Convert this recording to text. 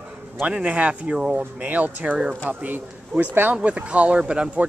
1.5-year-old male terrier puppy who was found with a collar, but unfortunately